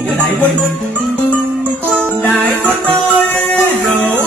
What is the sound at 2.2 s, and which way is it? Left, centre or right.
Music, left.